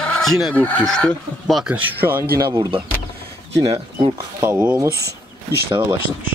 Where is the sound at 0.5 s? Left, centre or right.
Centre.